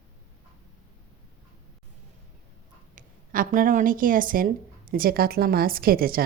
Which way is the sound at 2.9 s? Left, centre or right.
Right.